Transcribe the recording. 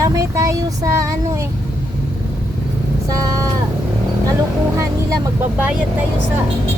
Damay tayo sa ano eh, sa kalukuhan nila, magbabayad tayo sa